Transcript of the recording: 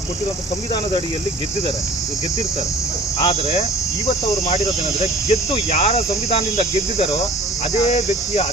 ಕೊಟ್ಟಿರುವಂಥ ಸಂವಿಧಾನದ ಅಡಿಯಲ್ಲಿ ಗೆದ್ದಿದ್ದಾರೆ, ಗೆದ್ದಿರ್ತಾರೆ. ಆದರೆ ಇವತ್ತು ಅವ್ರು ಮಾಡಿರೋದೇನೆಂದರೆ, ಗೆದ್ದು ಯಾರ ಸಂವಿಧಾನದಿಂದ ಗೆದ್ದಿದ್ದಾರೋ ಅದೇ ವ್ಯಕ್ತಿಯ.